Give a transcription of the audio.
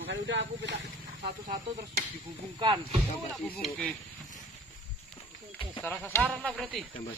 Makanya udah aku petak satu-satu terus dibungkungkan. Oh, tak bungkungke. Secara sasaran lah berarti.